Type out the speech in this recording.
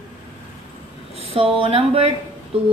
So, number 2.